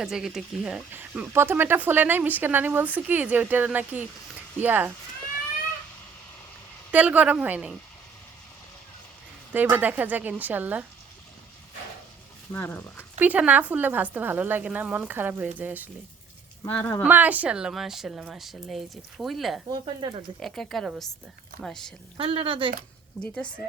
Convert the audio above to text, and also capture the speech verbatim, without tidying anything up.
যাক এটা কি হয়। প্রথমে এটা ফোলে নাই, মিশকা নানি বলছে কি যে ওইটার নাকি ইয়া তেল গরম হয় নাই। তো এবার দেখা যাক ইনশাল্লাহ। মারহাবা। পিঠা না ফুললে ভাজতে ভালো লাগে না, মন খারাপ হয়ে যায় আসলে। মারহাবা। মাশাল্লাহ মাশাল্লাহ মাশাল্লাহ, এই যে ফুইলা ও পাল্লাটা দে, একাকার অবস্থা, মাশাল্লাহ। পাল্লাটা দে। দিতেছি।